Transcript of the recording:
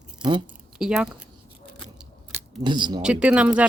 М? Як? Не знаю. Чи ти нам зараз.